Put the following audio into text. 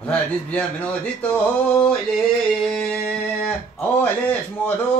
Diz biya min o dîto lê o lê şmodo.